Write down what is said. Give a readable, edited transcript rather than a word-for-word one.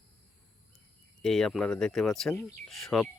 এই আপনারা দেখতে পাচ্ছেন সব।